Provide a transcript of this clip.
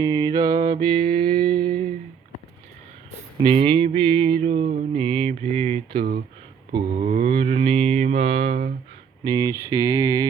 নীরবে, নিবিড় নিভৃত পূর্ণিমা নিশি।